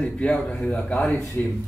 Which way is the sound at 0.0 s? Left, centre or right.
Centre.